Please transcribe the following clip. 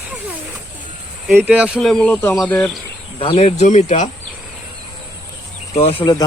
এইটাই আসলে মূলত আমাদের ধানের জমিটা। তো আসলে।